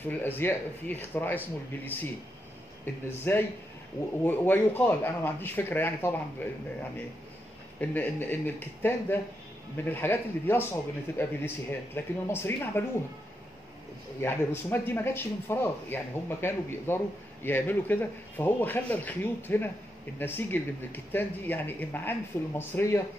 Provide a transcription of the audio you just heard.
في الازياء في اختراع اسمه البليسيه، ان إزاي ويقال، أنا ما عنديش فكرة يعني طبعا، يعني ان الكتان ده من الحاجات اللي بيصعب ان تبقى بليسيهات، لكن المصريين عملوها. يعني الرسومات دي ما جاتش من فراغ، يعني هم كانوا بيقدروا يعملوا كده. فهو خلى الخيوط هنا، النسيج اللي من الكتان دي يعني امعان في المصرية.